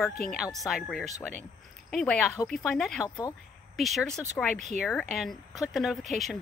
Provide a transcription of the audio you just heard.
Working outside where you're sweating. Anyway, I hope you find that helpful. Be sure to subscribe here and click the notification.